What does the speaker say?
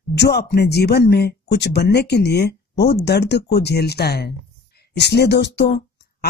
जो अपने जीवन में कुछ बनने के लिए बहुत दर्द को झेलता है। इसलिए दोस्तों,